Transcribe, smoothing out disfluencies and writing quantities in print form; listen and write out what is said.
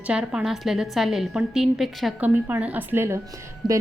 4 पानं असलेलं चालेल, पण 3पेक्षा कमी पानं असलेलं.